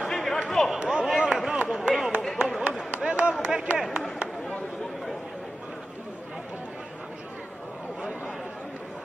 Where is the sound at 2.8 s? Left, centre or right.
Centre.